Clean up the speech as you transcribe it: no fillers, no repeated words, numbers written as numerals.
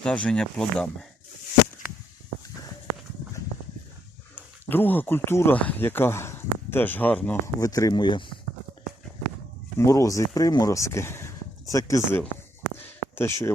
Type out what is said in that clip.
Навантаження плодами. Друга культура, яка теж гарно витримує морози і приморозки, це кизил. Те, що я